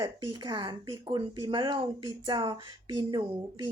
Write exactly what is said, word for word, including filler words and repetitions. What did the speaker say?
ดปีขาล ปีกุน ปีมะโรง ปีจอ ปีหนู ปี